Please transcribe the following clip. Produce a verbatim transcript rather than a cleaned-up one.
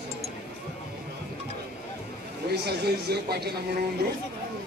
Weisaze kwate na mulundu.